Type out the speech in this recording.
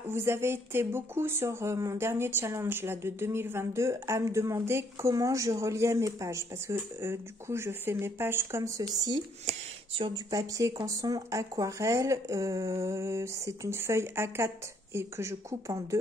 Vous avez été beaucoup sur mon dernier challenge là de 2022 à me demander comment je reliais mes pages parce que du coup je fais mes pages comme ceci sur du papier Canson aquarelle. C'est une feuille A4 et que je coupe en deux.